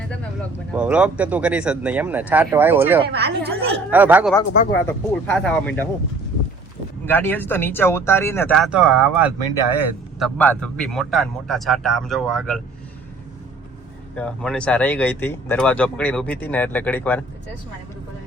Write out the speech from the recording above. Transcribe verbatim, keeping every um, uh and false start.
તમે વ્લોગ બનાવો. વ્લોગ તો તું કરીશ જ નહીં એમ ને. છાંટો આવ્યો, લ્યો. હવે ભાગો ભાગો ભાગો, આ તો ફૂલ ફાસ આવવા માંડ્યા. હું ગાડી હજી તો નીચે ઉતારીને ત્યાં તો આવાજ માંડ્યા એ ધબ્બા ધબ્બી, મોટા ને મોટા છાંટા. આમ જોવો આગળ. તો મનીષા રહી ગઈ હતી, દરવાજો પકડીને ઊભી હતી ને એટલે ઘડીક વાર. ચશ્મા ને બધું.